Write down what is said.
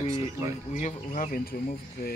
We haven't removed the